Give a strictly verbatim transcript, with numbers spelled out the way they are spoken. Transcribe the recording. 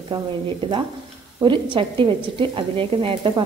വേണ്ടിയിട്ട് ഇതാ ഒരു ചട്ടി വെച്ചിട്ട് അതിലേക്ക് നേരത്തെ.